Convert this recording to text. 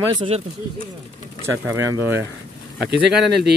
Eso, ¿cierto? Sí, sí. Chatarreando, vea. Aquí se ganan el día.